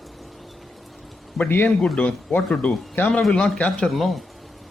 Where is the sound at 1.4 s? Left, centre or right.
Centre.